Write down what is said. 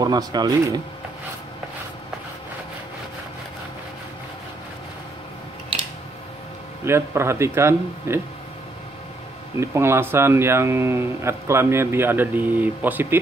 Sempurna sekali ya. Lihat, perhatikan ya. Ini pengelasan yang earth clampnya dia ada di positif.